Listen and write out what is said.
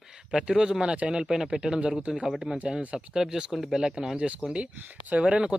ప్రతిరోజు మన ఛానల్ పైన పెట్టడం జరుగుతుంది. కాబట్టి మన ఛానల్ సబ్స్క్రైబ్ చేసుకోండి, bell icon on చేసుకోండి. సో ఎవరైనా